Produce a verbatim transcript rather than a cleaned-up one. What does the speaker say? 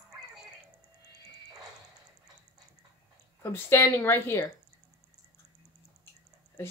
From standing right here.